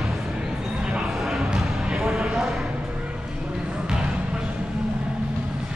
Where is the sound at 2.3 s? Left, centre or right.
Centre.